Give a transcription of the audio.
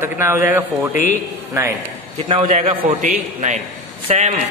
तो कितना हो जाएगा 49, कितना हो जाएगा 49। सेम।